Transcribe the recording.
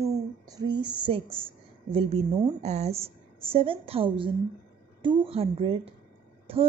236 will be known as 7236.